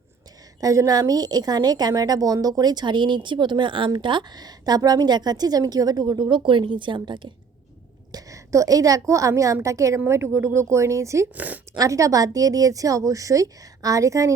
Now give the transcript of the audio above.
তাই জন্য আমি এখানে ক্যামেরাটা বন্ধ করেই ছাড়িয়ে নিচ্ছি প্রথমে আমটা, তারপর আমি দেখাচ্ছি যে আমি কীভাবে টুকরো টুকরো করে নিয়েছি আমটাকে। তো এই দেখো আমি আমটাকে এরমভাবে টুকরো টুকরো করে নিয়েছি, আটিটা বাদ দিয়ে দিয়েছি অবশ্যই। আর এখানে